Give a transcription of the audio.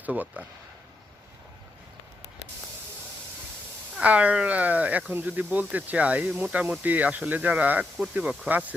বাস্তবতা। আর এখন যদি বলতে চাই, মোটামুটি আসলে যারা কর্তৃপক্ষ আছে।